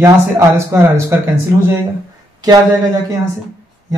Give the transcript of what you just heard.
यहाँ से r square r square cancel हो जाएगा, क्या आ जाएगा जाके यहाँ से?